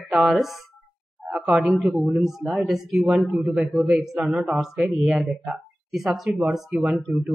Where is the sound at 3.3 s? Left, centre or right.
Centre.